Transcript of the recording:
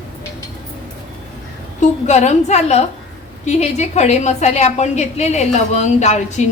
तूप गरम झालं की हे जे खडे मसाले आपण घेतलेले, लवंग, दालचिनी.